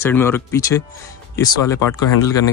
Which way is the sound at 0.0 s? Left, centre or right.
Centre.